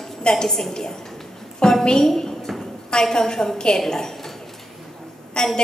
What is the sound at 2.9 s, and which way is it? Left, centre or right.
Speech, left.